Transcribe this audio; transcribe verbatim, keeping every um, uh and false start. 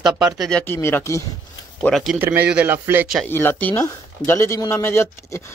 Esta parte de aquí, mira aquí, por aquí entre medio de la flecha y la tina, ya le di una media.